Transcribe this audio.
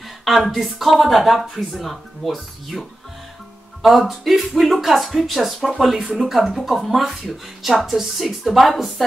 And discover that that prisoner was you. If we look at scriptures properly, if we look at the book of Matthew chapter 6, the Bible says